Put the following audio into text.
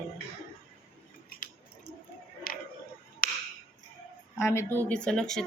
आम्ही दोघीचं लक्ष.